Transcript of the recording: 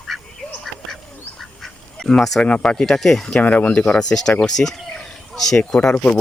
মাছরাঙা পাখিটাকে ক্যামেরাবন্দি করার চেষ্টা করছি। সে কোটার উপর।